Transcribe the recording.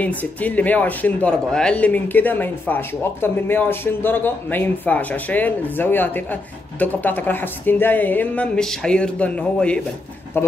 60 ل 120 درجه، أقل من كده ما ينفعش، وأكتر من 120 درجه ما ينفعش، عشان الزاوية هتبقى الدقة بتاعتك رايحة في 60 دقيقة، يا اما مش هيرضى ان هو يقبل. طب.